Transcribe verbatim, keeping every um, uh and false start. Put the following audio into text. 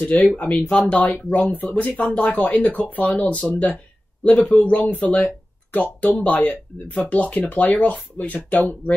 To do. I mean, Van Dijk wrongfully, was it Van Dijk or in the cup final on Sunday? Liverpool wrongfully got done by it for blocking a player off, which I don't really.